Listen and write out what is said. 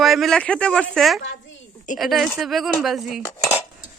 সবাই মিলে খেতে বসছে। এটা হচ্ছে বেগুন ভাজি।